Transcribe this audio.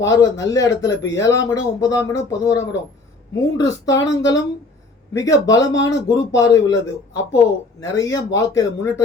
பார்வை நல்ல இடத்துல இப்போ 7ஆம் இடம், 9ஆம் இடம், 11ஆம் இடம், 3 ஸ்தானங்களும் மிக பலமான குரு பார்வை உள்ளது. அப்போது நிறைய வாழ்க்கையில் முன்னேற்றம்.